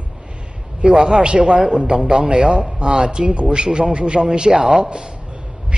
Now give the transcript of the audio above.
去外口小可运动动咧哦，啊，筋骨疏松疏松一下哦。